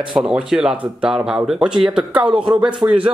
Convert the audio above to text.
Van Otje, laten we het daarop houden. Otje, je hebt een koude groot bed voor jezelf.